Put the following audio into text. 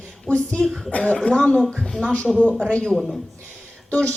Усіх ланок нашого району. Тож